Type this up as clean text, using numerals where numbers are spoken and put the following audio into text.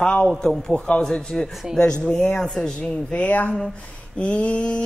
Faltam por causa das doenças de inverno. E